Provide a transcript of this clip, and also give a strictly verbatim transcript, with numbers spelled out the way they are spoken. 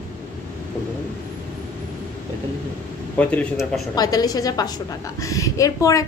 পঁয়তাল্লিশ হাজার পাঁচশো টাকা। পঁয়তাল্লিশ হাজার পাঁচশো টাকা। এরপর।